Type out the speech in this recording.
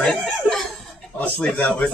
I'll just leave that with.